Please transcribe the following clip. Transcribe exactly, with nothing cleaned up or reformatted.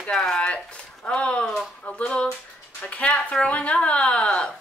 Got, oh, a little, a cat throwing up.